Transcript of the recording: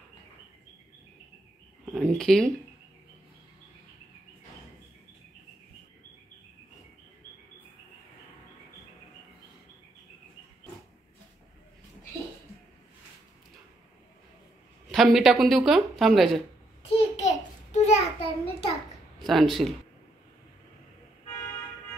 आणखीन थांब, मी टाकून देऊ का? थांब राजा. ठीक आहे, तुझ्या हाताने टाक. सांडशील.